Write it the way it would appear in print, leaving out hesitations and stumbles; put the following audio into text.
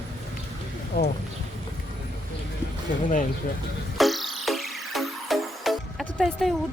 O, do wynajęcia. A tutaj stoją.